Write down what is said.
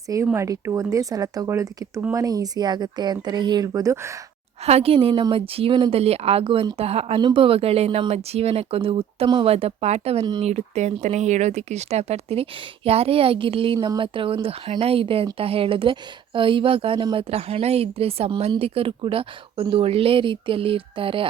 Save ಮಾಡಿಟ್ಟು ಒಂದೇ ಸಲ ತಗೊಳ್ಳೋದಕ್ಕೆ ತುಂಬಾ ಈಸಿ ಆಗುತ್ತೆ ಅಂತಲೇ ಹೇಳ್ಬೋದು. ಹಾಗೆಯೇ ನಮ್ಮ ಜೀವನದಲ್ಲಿ ಆಗುವಂತಹ ಅನುಭವಗಳೇ ನಮ್ಮ ಜೀವನಕ್ಕೊಂದು ಉತ್ತಮವಾದ ಪಾಠವನ್ನು ನೀಡುತ್ತೆ ಅಂತಲೇ ಹೇಳೋದಕ್ಕೆ ಇಷ್ಟಪಡ್ತೀನಿ. ಯಾರೇ ಆಗಿರಲಿ, ನಮ್ಮ ಹತ್ರ ಒಂದು ಹಣ ಇದೆ ಅಂತ ಹೇಳಿದ್ರೆ, ಇವಾಗ ನಮ್ಮ ಹತ್ರ ಹಣ ಇದ್ದರೆ ಸಂಬಂಧಿಕರು ಕೂಡ ಒಂದು ಒಳ್ಳೆಯ ರೀತಿಯಲ್ಲಿ ಇರ್ತಾರೆ.